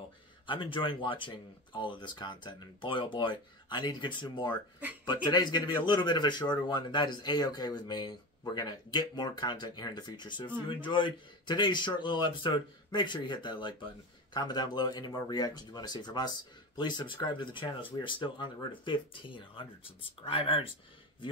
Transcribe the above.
I'm enjoying watching all of this content, and boy, oh boy, I need to consume more. But today's going to be a little bit of a shorter one, and that is A-okay with me. We're going to get more content here in the future. So if you enjoyed today's short little episode, make sure you hit that like button. Comment down below any more reactions you want to see from us. Please subscribe to the channel as we are still on the road to 1,500 subscribers. If you